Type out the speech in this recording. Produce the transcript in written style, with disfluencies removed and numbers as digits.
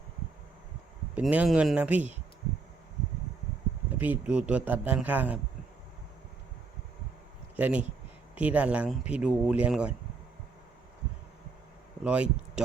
เป็นเนื้อเงินนะพี่ แล้วพี่ดูตัวตัดด้านข้างครับ แล้วนี่ที่ด้านหลังพี่ดูเหรียญก่อน รอยเจาะ